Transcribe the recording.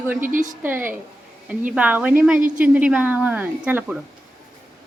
कोणती दिसतंय आणि ही बावन आहे माझी चुंदडी बावन. चला पुढं.